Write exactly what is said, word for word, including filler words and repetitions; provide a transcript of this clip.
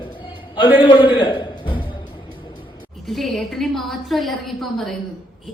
അവന്റെ കൊടുത്തിട്ടില്ല. ഇതിലെ ഏട്ടനെ മാത്രമല്ല ഇറങ്ങിപ്പോൻ പറയുന്നത്.